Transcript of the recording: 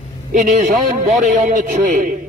In his own body on the tree.